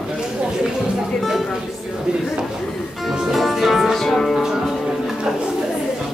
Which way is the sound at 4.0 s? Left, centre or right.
Centre.